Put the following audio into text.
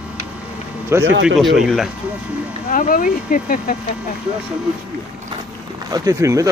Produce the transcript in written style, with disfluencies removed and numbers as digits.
Tu vois, c'est plus qu'on soit là. Ah bah oui. Ah, t'es filmé.